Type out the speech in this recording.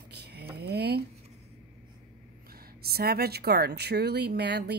Okay. Savage Garden, Truly, Madly,